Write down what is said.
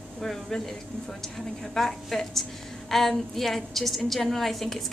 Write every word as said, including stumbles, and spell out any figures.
We're all really looking forward to having her back, but um, yeah, just in general, I think it's